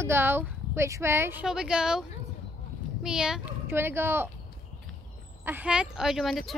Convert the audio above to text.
Go. Which way shall we go? Mia, do you want to go ahead or do you want to turn?